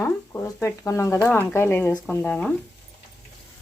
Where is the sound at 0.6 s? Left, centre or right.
Left.